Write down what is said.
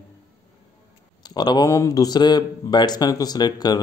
और अब हम दूसरे बैट्समैन को सिलेक्ट कर।